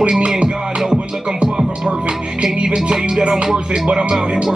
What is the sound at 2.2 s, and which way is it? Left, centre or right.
Music, right.